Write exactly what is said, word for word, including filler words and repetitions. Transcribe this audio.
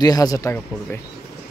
দুই হাজার টাকা পড়বে।